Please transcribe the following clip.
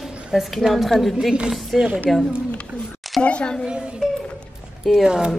Parce qu'il est en train de déguster, regarde. Et